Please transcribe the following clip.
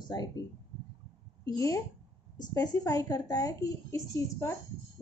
Society. ये specify करता है कि इस चीज़ पर।